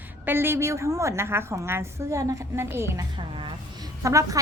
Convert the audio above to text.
เป็นรีวิวทั้งหมดนะคะของงานเสื้อนะคะนั่นเองนะคะ สำหรับใคร